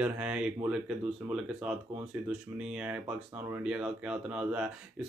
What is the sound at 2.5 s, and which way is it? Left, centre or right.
Speech, centre.